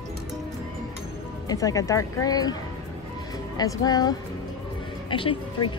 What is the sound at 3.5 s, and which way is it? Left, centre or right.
A woman's voice, centre.